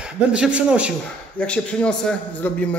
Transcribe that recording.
Będę się przenosił. Jak się przeniosę, zrobimy.